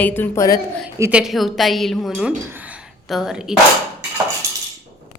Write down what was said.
इथून परत इथे ठेवता येईल म्हणून. तर इथे.